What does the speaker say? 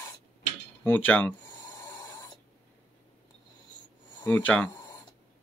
むーちゃん。むーちゃん。